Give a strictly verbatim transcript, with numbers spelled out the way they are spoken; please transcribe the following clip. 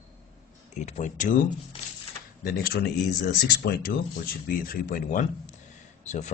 eight point two. The next one is, uh, six point two, which should be three point one. So from